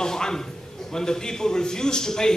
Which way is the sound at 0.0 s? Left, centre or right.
Centre.